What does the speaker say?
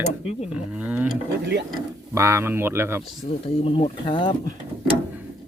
บาร์มันหมดแล้วครับ ซื้อมันหมดครับ